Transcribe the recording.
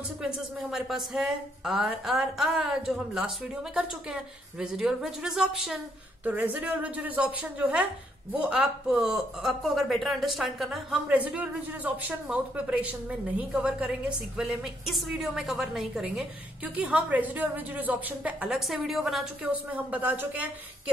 Consequences में हमारे पास है RRR, जो हम लास्ट वीडियो में कर चुके हैं, residual ridge resorption. तो residual ridge resorption जो है वो आपको अगर बेटर अंडरस्टैंड करना है, हम residual ridge resorption mouth preparation में नहीं कवर करेंगे, सीक्वेले में इस वीडियो में कवर नहीं करेंगे, क्योंकि हम residual ridge resorption पे अलग से वीडियो बना चुके हैं, उसमें हम बता चुके हैं कि।